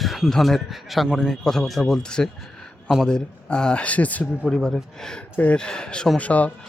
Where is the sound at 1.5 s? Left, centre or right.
Centre; by 4.3 s left.